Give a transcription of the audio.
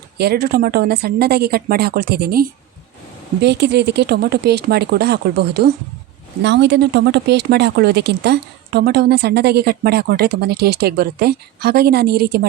2 ಟೊಮೊಟೊವನ್ನು ಸಣ್ಣದಾಗಿ ಕಟ್ ಮಾಡಿ ಹಾಕೊಳ್ತಿದ್ದೀನಿ. ಬೇಕಿದ್ರೆ ಇದಕ್ಕೆ ಟೊಮೊಟೊ ಪೇಸ್ಟ್ ಮಾಡಿ ಕೂಡ ಹಾಕೊಳ್ಬಹುದು. ನಾವು ಇದನ್ನು ಟೊಮೊಟೊ ಪೇಸ್ಟ್ ಮಾಡಿ ಹಾಕೊಳ್ಳೋದಕ್ಕಿಂತ ಟೊಮೊಟೊವನ್ನು ಸಣ್ಣದಾಗಿ ಕಟ್ ಮಾಡಿ ಹಾಕೊಂಡ್ರೆ ತುಂಬಾ ಟೇಸ್ಟಿಯಾಗಿ ಬರುತ್ತೆ. ಹಾಗಾಗಿ ನಾನು ಈ ರೀತಿ.